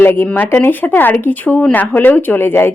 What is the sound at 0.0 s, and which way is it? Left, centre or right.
Speech, left.